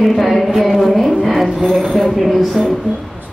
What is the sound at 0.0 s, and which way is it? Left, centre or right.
Speech, centre.